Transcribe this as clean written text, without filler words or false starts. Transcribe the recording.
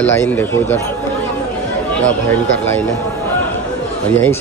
Line देखो इधर, क्या भयंकर लाइन है। और यहीं।